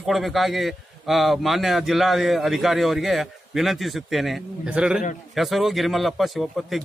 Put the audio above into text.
ಕೊಡಬೇಕಾಗಿ ಮಾನ್ಯ ಜಿಲ್ಲಾ ಅಧಿಕಾರಿಯವರಿಗೆ ವಿನಂತಿಸುತ್ತೇನೆ. ಹೆಸರು ಗಿರಿಮಲ್ಲಪ್ಪ ಶಿವಪ್ಪ.